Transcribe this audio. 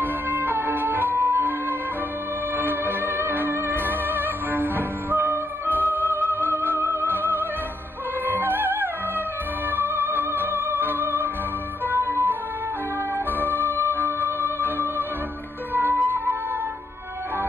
(no speech)